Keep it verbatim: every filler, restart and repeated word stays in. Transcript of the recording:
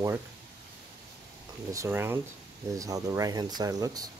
Work this around. This is how the right hand side looks.